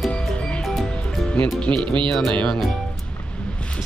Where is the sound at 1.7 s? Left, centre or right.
Centre.